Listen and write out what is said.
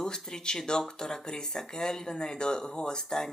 Зустрічі доктора Кріса Кельвіна і до його останньої.